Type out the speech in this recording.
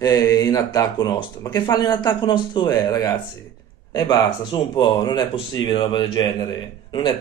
In attacco nostro. Ma che fallo in attacco nostro è, ragazzi? E basta, su un po', non è possibile una roba del genere. Non è.